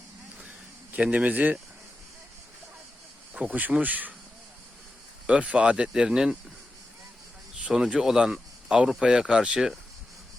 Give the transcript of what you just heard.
Kendimizi kokuşmuş örf ve adetlerinin sonucu olan Avrupa'ya karşı.